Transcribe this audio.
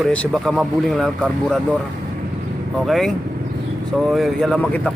Ese baka mabuling lang el carburador. Okay? So, ya llama kita.